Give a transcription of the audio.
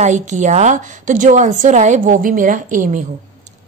किया तो जो आंसर आए वो भी मेरा ए में हो।